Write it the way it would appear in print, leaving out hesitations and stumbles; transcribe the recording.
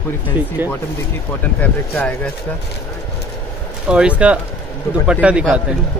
पूरी fancy bottom देखिए, cotton fabric का आएगा इसका। और इसका दुपट्टा दिखाते हैं।